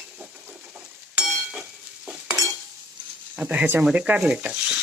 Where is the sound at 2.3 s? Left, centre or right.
Right.